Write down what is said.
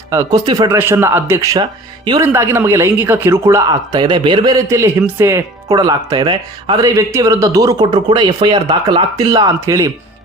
ಕುಸ್ತಿ ಫೆಡರೇಷನ್ನ ಅಧ್ಯಕ್ಷ, ಇವರಿಂದಾಗಿ ನಮಗೆ ಲೈಂಗಿಕ ಕಿರುಕುಳ ಆಗ್ತಾ ಇದೆ, ಬೇರೆ ಬೇರೆ ರೀತಿಯಲ್ಲಿ ಹಿಂಸೆ ಕೊಡಲಾಗ್ತಾ ಇದೆ. ಆದರೆ ಈ ವ್ಯಕ್ತಿಯ ವಿರುದ್ಧ ದೂರು ಕೊಟ್ಟರು ಕೂಡ FIR ದಾಖಲಾಗ್ತಿಲ್ಲ ಅಂತ ಹೇಳಿ.